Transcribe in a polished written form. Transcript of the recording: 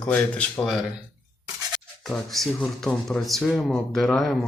Клеїти шпалери. Так, всі гуртом працюємо, обдираємо.